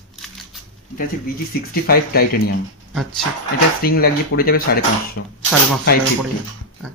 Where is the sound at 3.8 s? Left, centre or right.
Left.